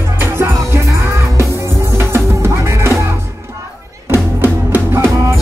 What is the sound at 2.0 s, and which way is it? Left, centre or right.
Music, right.